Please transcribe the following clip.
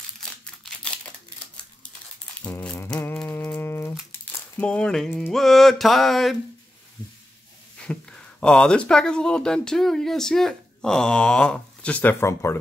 Morningwood Tide. Oh, this pack is a little dent too. You guys see it? Aw, just that front part of